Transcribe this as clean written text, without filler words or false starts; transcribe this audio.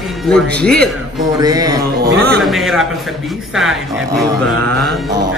Legit. Correct. Oo. Hindi na sila mahirapan sa visa and everything. Diba? Oo.